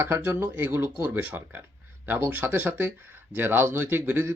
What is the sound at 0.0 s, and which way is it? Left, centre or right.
Speech, right.